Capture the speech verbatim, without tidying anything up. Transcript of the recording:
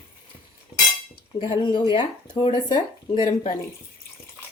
घालून घेऊया थोडंसं गरम पाणी.